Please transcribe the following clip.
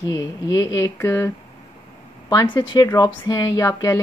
ये एक 5 से 6 ड्रॉप्स हैं, या आप कह लें।